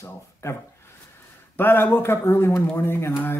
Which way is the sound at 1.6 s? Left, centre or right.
Left.